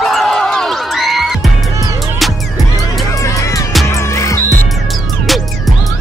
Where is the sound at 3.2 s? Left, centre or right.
Left.